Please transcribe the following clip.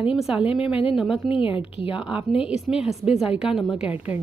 मसाले में मैंने नमक नहीं ऐड किया, आपने इसमें हस्बे ज़ायका नमक ऐड करना।